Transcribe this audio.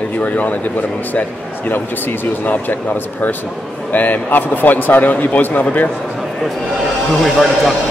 Interview earlier on I did with him, he said, you know, he just sees you as an object, not as a person. After the fight on Saturday night, you boys gonna have a beer? Of course. We've already talked.